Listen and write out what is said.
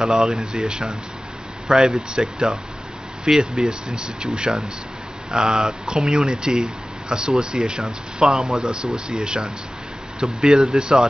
Organizations, private sector, faith-based institutions, community associations, farmers associations, to build the sort